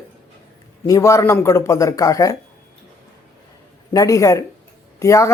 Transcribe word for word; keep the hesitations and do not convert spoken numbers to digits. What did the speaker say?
நிவாரணம் கொடுப்பதற்காக நடிகர் தியாக.